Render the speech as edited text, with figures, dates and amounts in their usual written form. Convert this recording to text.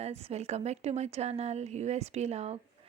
Welcome back to my channel USP log.